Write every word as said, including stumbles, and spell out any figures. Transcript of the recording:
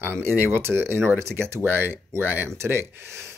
Um, in able to in order to get to where I where I am today.